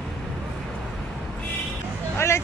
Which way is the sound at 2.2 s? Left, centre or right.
Left.